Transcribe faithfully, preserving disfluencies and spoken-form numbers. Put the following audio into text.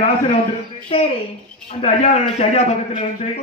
ஆசிரியர் வந்து சரி. அந்த ஐயா நினைச்சு ஐயா பக்கத்துல வந்து.